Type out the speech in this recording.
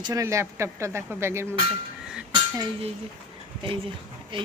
পিছনে ল্যাপটপটা দেখো ব্যাগের মধ্যে, এই যে এই যে এই যে। এই।